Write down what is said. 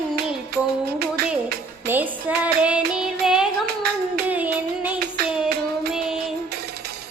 என்னில் பொங்குதே. நேசரே நீர் வேகம் வந்து என்னை சேருமே.